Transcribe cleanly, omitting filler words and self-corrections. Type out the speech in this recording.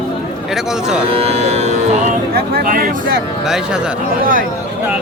এটা কত চাওয়া? 22,000।